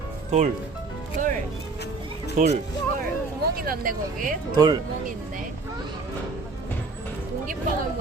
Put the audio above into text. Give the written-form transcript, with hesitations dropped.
돌. 돌. 돌. 돌. 구멍이 났네 거기. 돌. 구멍이 있네. 공기방울.